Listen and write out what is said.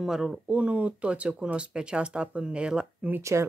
Numărul 1, toți o cunosc pe aceasta, pe Michelle.